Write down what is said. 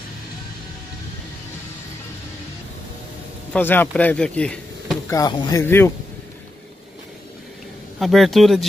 Vou fazer uma prévia aqui do carro, um review. Abertura de